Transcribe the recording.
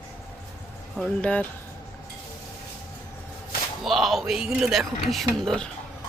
Holder. Wow, এইগুলো দেখো কি সুন্দর।